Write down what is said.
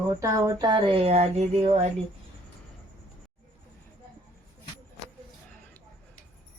उठा उठा रे आली दिवाली.